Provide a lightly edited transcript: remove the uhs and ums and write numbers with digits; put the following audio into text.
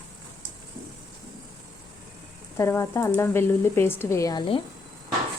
తర్వాత అల్లం వెల్లుల్లి పేస్ట్ వేయాలి.